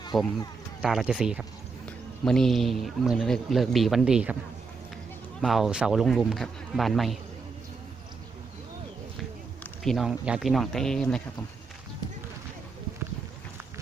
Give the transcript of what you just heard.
ผมตาราชสีห์ครับ เมื่อนี้มื้อเลิกดีวันดีครับ มาเอาเสาลงหลุมครับบ้านใหม่ พี่น้องญาติพี่น้องเต็มเลยครับผม